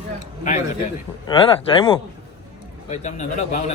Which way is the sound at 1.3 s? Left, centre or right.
Centre.